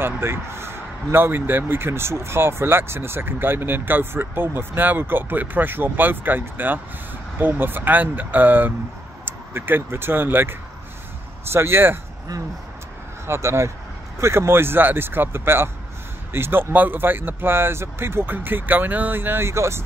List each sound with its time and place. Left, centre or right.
0.0 s speech: right
11.5 s speech: right
13.3 s speech: right